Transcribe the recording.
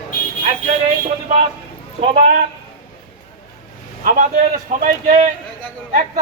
আজকের এই প্রতিবাদ সভা আমাদের সবাইকে একটা।